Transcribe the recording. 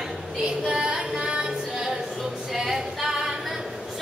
Di cãnãntsã sub sevdanã.